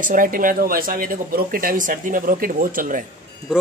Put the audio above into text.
Variety में तो भाई साहब ये देखो ब्रोकेट, अभी सर्दी में ब्रोकेट बहुत चल रहा है।